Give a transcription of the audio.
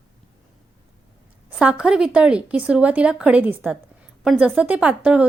साखर वितळली की सुरुवातीला खडे दिसतात, पण जसं ते पातळ होत.